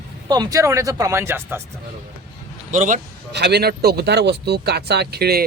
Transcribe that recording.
Puncture होण्याचं प्रमाण जास्त असतं, बरोबर. हवेनं टोकदार वस्तू, काचा, खिळे.